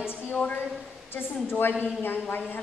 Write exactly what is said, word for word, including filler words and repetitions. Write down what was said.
To be older, just enjoy being young while you have.